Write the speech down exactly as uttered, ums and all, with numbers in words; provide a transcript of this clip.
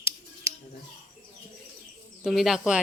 तुम्ही दाखवा.